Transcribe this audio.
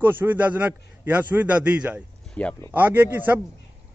को सुविधाजनक यहाँ सुविधा दी जाए। ये आप लोग आगे की सब।